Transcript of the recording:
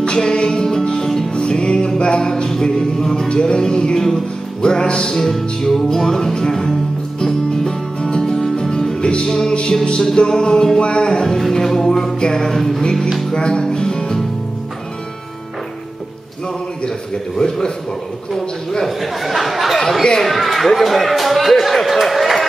Change. Thing about you, babe, I'm telling you, where I sit, you're one of a kind. Relationships, I don't know why they never work out and make you cry. Not only did I forget the words, but I forgot all the chords as well. Again.